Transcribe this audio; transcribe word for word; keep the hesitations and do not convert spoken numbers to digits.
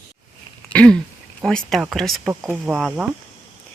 Ось так розпакувала.